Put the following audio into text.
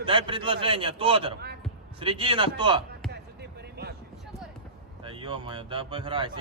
Дай предложение, Тодоров. Середина кто? Да ё-моё, да обыграйся.